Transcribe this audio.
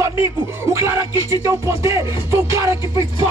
Amigo, o cara que te deu poder foi o cara que fez.